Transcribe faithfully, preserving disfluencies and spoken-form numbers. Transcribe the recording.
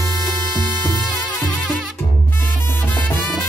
(no speech)